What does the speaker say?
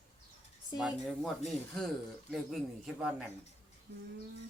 สี่ วันนี้งวดนี้คือเลขวิ่งนี่คิดว่าแน่น อืม